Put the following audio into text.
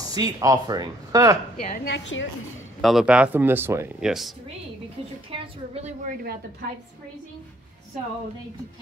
Seat offering. Huh. Yeah, isn't that cute? Now the bathroom this way, yes. Three, because your parents were really worried about the pipes freezing, so they